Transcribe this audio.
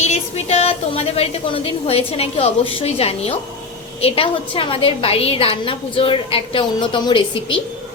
এই রেসিপিটা তোমাদের বাড়িতে কোনোদিন হয়েছে নাকি অবশ্যই জানিও। এটা হচ্ছে আমাদের বাড়ির রান্না পুজোর একটা অন্যতম রেসিপি।